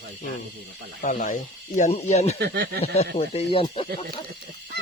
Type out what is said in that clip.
ปลาไหล เอียน เอียน หัวแต่เอียน